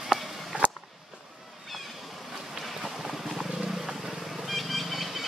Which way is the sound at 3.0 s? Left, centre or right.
Centre.